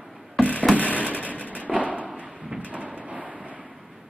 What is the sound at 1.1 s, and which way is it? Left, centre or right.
Vehicle, left.